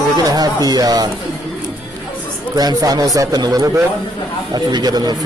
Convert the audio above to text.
We're going to have the grand finals up in a little bit after we get a little.